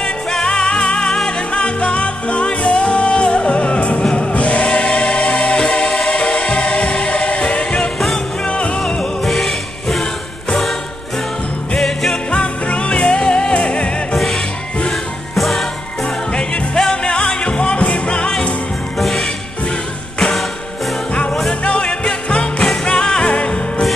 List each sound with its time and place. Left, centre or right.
0.0 s music: centre
9.2 s music: centre
11.8 s music: centre
12.3 s music: left
14.1 s music: centre
16.0 s music: centre
18.9 s music: centre
21.1 s music: left